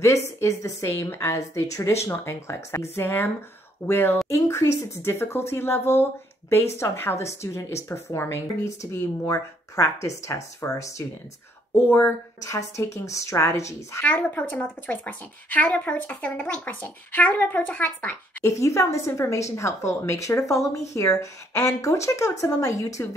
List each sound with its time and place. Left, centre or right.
0.0 s speech: left
14.0 s speech: left
18.4 s speech: left